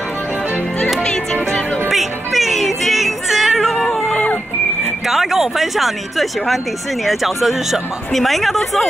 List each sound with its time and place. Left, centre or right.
1.0 s music: centre
1.9 s music: centre
3.8 s cat: centre
4.1 s music: left
5.0 s speech: centre